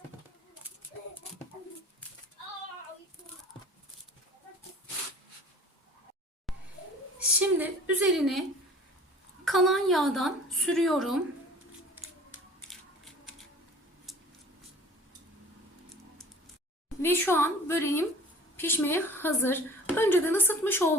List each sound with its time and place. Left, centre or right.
7.3 s a woman's voice: centre
14.1 s a sound: centre
17.0 s a woman's voice: centre